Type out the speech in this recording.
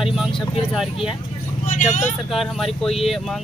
हमारी मांग 26,000 की है। जब तक सरकार हमारी कोई ये मांग।